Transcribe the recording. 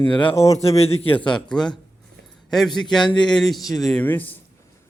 Lira. Ortopedik yataklı. Hepsi kendi el işçiliğimiz.